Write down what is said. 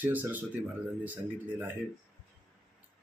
सरस्वती महाराजांनी सांगितलेलं आहे.